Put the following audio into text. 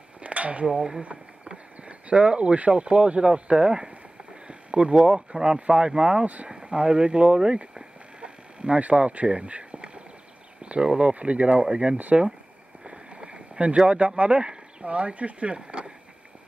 As always. So we shall close it out there. Good walk, around 5 miles. High rig, low rig. Nice little change. So we'll hopefully get out again soon. Enjoyed that, Matty? Aye, just to